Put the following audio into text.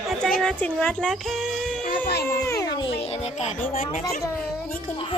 อาจารย์มาถึงวัดแล้วค่ะ นี่บรรยากาศที่วัดนะคะ นี่คุณพ่อ